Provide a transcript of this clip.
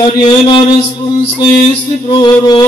Iar el a răspuns că este proroc.